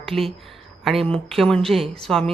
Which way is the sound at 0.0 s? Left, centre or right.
Centre.